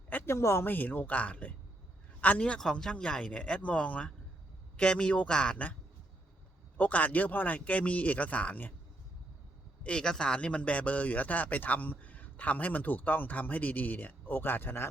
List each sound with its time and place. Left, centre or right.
0.1 s a sound: left
0.3 s speech: left; by 5.7 s centre
6.7 s speech: centre
9.8 s speech: centre; by 14.8 s left